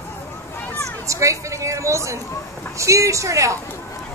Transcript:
It's great for the animals and huge turnout.